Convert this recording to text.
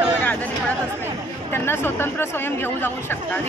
वगैरे आजारी पडत असले त्यांना स्वतंत्र स्वयं घेऊन जाऊ शकतात.